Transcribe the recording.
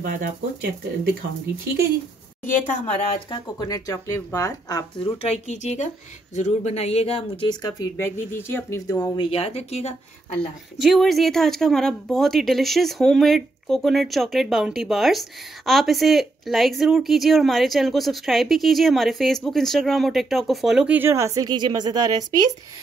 बाद आपको चेक दिखाऊंगी, ठीक है जी। ये था हमारा आज का coconut chocolate bar. आप ज़रूर ट्राई कीजिएगा, ज़रूर बनाइएगा, मुझे इसका फीडबैक भी दीजिए, अपनी दुआओं में याद रखिएगा। अल्लाह हाफ़िज़। जी व्यूअर्स, ये था आज का हमारा बहुत ही delicious homemade coconut chocolate bounty bars। आप इसे लाइक ज़रूर कीजिए और हमारे चैनल को सब्सक्राइब भी कीजिए। हमारे फेसबुक, इंस्टाग्राम और टिकटॉक को फॉलो कीजिए और हासिल कीजिए मज़ेदार रेसिपीज़।